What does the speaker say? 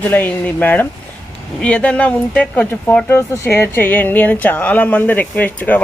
అయింది మేడం, ఏదన్నా ఉంటే కొంచెం ఫొటోస్ షేర్ చేయండి అని చాలామంది రిక్వెస్ట్గా.